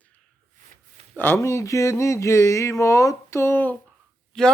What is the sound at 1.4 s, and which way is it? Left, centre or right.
Speech, left.